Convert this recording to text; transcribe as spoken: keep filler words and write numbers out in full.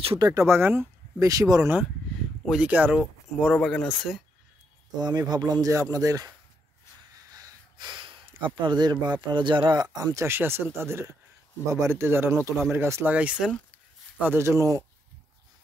ছোট একটা বাগান, বেশি বড় না, ওইদিকে আরও বড় বাগান আছে। তো আমি ভাবলাম যে আপনাদের আপনাদের বা আপনারা যারা আম চাষি আছেন তাদের বা বাড়িতে যারা নতুন আমের গাছ লাগাইছেন তাদের জন্য।